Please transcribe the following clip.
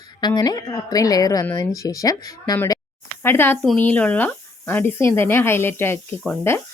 അങ്ങനെ അത്രയും ലെയർ വന്നതിന് ശേഷം നമ്മുടെ അടുത്ത ആ തുണിയിലുള്ള ഡിസൈൻ തന്നെ ഹൈലൈറ്റ് ആക്കിക്കൊണ്ട്.